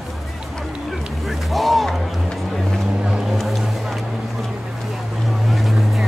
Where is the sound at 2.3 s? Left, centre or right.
Centre.